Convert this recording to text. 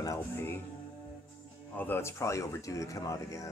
LP. Although it's probably overdue to come out again.